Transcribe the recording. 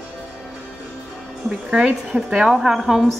It'd be great if they all had homes